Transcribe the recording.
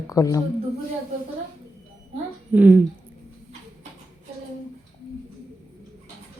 করলাম। দুপুরে একবার করে, হ্যাঁ। হুম। তাহলে।